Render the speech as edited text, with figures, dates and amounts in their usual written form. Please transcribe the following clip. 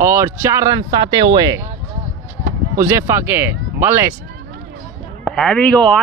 और 4 रन आते हुए हुज़ैफा के बल्ले से। Here we go.